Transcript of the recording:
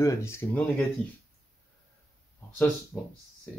À discriminant négatif. Alors ça, bon, c'est